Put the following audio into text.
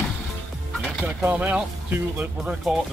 And it's going to come out to, we're going to call it